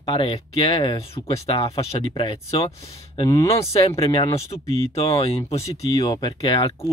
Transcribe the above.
Parecchie su questa fascia di prezzo. Non sempre mi hanno stupito in positivo, perché alcune